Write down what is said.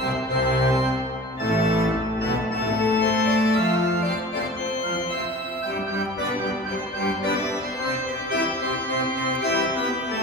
(no speech)